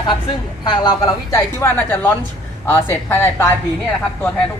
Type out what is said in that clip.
ครับซึ่งทางเรากำลังวิจัยที่ว่าน่าจะ launch เสร็จภายในปลายปีนี้นะครับตัวแทนทุก